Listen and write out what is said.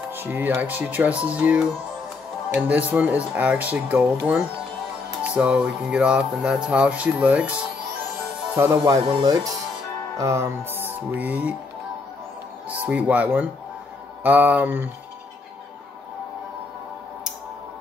She actually trusts you. And this one is actually gold one. So we can get off, and that's how she looks. That's how the white one looks. Sweet, sweet white one.